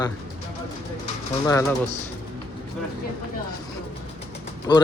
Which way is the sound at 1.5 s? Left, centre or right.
Centre.